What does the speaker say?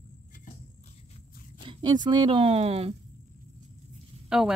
It's little. Oh well.